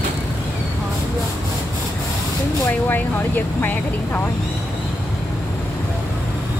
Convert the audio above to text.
Họ vô đứng quay quay, họ giật mẹ cái điện thoại.